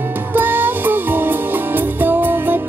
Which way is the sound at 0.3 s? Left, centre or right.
Right.